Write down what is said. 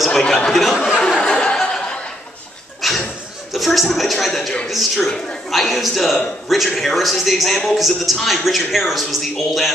Wake up, you know? The first time I tried that joke, this is true, I used Richard Harris as the example, because at the time, Richard Harris was the old-ass